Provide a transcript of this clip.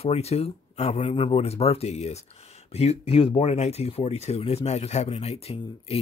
42? I don't remember what his birthday is. But he was born in 1942, and this match was happening in 1980.